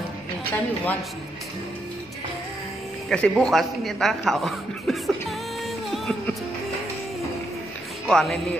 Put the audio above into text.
Anytime you want. Kasi bukas, hindi takaw. Kung ano ni.